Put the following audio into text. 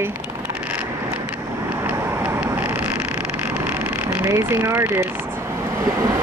Amazing artist.